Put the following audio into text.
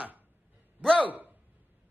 Bro.